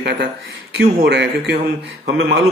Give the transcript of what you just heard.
था। क्यों हो रहा है? क्योंकि हमें मालूम।